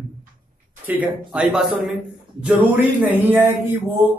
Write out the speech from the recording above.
ठीक है, आई बात समझ में? जरूरी नहीं है कि वो।